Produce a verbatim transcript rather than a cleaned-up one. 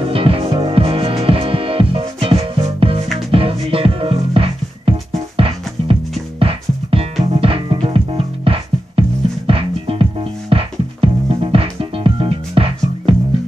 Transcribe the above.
(no speech)